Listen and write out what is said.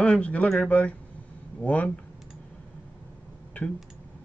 Times. Good luck, everybody. 1, 2,